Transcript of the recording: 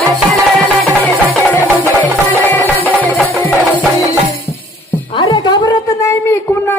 अरे घाबरत नाही मी कुणा.